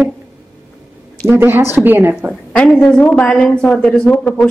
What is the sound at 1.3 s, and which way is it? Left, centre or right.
Speech, right.